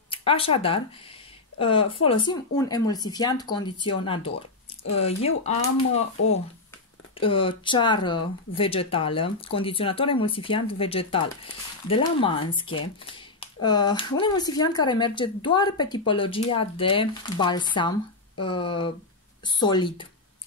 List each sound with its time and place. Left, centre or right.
0.1 s speech: centre
7.2 s speech: centre